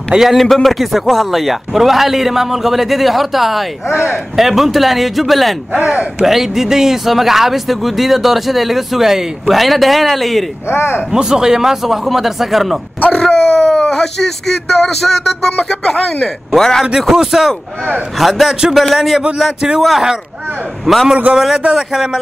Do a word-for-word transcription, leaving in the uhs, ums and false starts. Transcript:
Ayaa ninba markiisa ku hadlaya. War waxaa la yidhi maamul goboleedyadii xorta ahay ee Puntland iyo Jubbaland waxay diidan yihiin soo magacaabista guddiyada doorashada ee laga sugaayey, waxayna dhaheenaa la yidhi musuq iyo maasuq wax kuma darsan karno. Arro, heshiiskii doorashada dadba ma ka baxayne. War Cabdikuusow, haddaad Jubbaland iyo Puntland tidhi waa xor, maamul goboleedada kale ma.